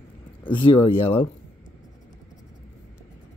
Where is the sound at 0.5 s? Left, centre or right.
Centre.